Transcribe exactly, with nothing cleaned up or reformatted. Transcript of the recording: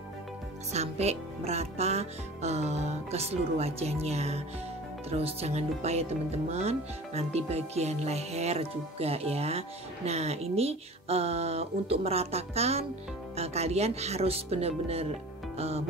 Sampai merata uh, ke seluruh wajahnya. Terus jangan lupa ya teman-teman, nanti bagian leher juga ya. Nah ini uh, untuk meratakan uh, kalian harus benar-benar uh,